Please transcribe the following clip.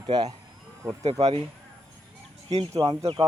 এটা করতে পারি, কিন্তু আমি তো।